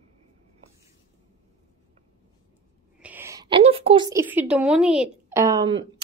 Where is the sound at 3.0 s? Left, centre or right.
Centre.